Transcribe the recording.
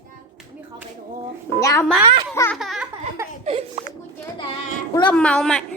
มีเขาไปดอก อย่ามา กูเจอแต่ กูเริ่มเมาไหม